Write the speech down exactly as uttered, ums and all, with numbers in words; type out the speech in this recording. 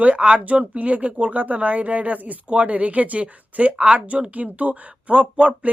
ওই আটজন প্লেয়ারকে কলকাতা নাইট রাইডার্স স্কোয়াডে রেখেছে, সেই আটজন কিন্তু প্রপার প্লে।